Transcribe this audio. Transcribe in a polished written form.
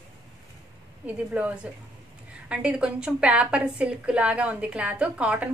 ఇది బ్లౌజ్. అంటే ఇది కొంచెం పేపర్ సిల్క్ లాగా ఉంది క్లాత్, కాటన్.